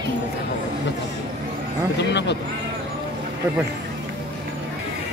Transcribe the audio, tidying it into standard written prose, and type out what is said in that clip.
¿Ah? Te tomo una foto. Pues.